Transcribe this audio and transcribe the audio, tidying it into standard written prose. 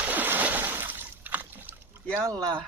ইয়াল্লাহ।